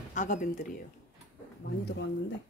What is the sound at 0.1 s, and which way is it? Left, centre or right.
Speech, left.